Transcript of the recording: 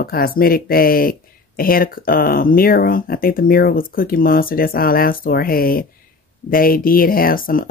A cosmetic bag. They had a mirror. I think the mirror was Cookie Monster. That's all our store had. They did have some.